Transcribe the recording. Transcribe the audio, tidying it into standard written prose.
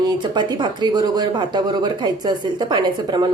चपाती भाकरी बरोबर, भाताबरोबर खायचं असेल तर पाण्याचं प्रमाण.